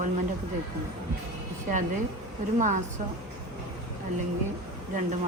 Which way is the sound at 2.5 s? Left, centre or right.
Centre.